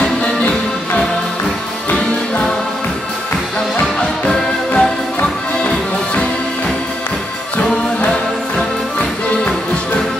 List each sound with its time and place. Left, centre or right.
0.0 s music: left
4.3 s music: centre